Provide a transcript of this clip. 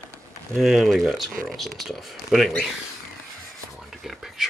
And we got squirrels and stuff. But anyway, I wanted to get a picture.